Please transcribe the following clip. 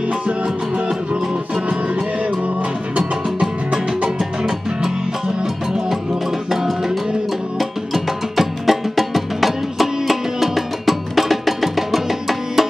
Santa Rosa llevo, mi Santa Rosa llevo, el río. Hoy.